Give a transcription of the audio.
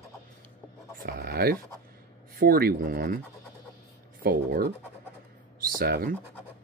5, 41, 4, 7.